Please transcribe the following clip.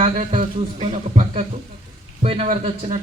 జాగ్రత్తగా చూసుకొని ఒక పక్కకు పోయిన వరద వచ్చినట్టు.